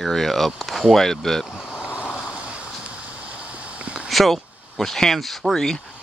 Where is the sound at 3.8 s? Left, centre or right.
Right.